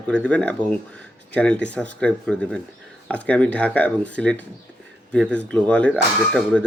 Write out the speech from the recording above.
করে দেবেন এবং চ্যানেলটি সাবস্ক্রাইব করে দেবেন। আজকে আমি ঢাকা এবং সিলেট ভিএফএস গ্লোবালের আপডেটটা বলে।